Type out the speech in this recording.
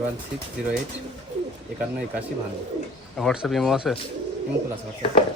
1608518152। WhatsApp imo আছে? Imo খোলা আছে, হোয়াটসঅ্যাপ।